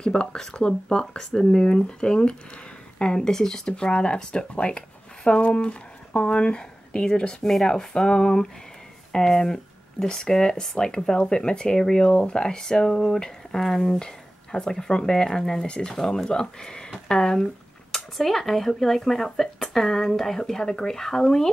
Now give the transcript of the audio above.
Box Club box, the moon thing. This is just a bra that I've stuck like foam on. These are just made out of foam. The skirt's like velvet material that I sewed and has like a front bit, and then this is foam as well. So yeah, I hope you like my outfit and I hope you have a great Halloween.